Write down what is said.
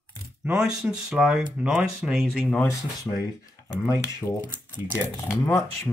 Nice and slow, nice and easy, nice and smooth, and make sure you get as much